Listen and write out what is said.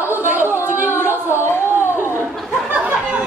내가 우리 집 울어서.